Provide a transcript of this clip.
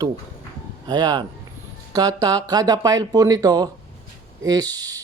2. Ayan. Kada file po nito is